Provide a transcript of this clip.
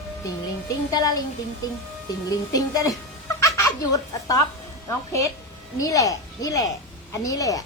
ติงลิงติงตะละลิงติงติงติงลิงติงตะ หยุด stop น้องเพชรนี่แหละ นี่แหละ อันนี้แหละ